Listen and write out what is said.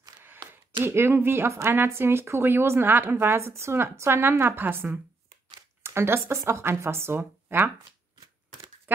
die irgendwie auf einer ziemlich kuriosen Art und Weise zueinander passen. Und das ist auch einfach so, ja.